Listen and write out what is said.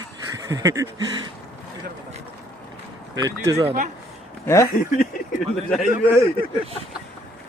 തെറ്റ് സാധനം. ഏ?